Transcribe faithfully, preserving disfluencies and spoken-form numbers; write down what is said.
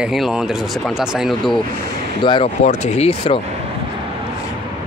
Em Londres. Você quando tá saindo do, do aeroporto Heathrow.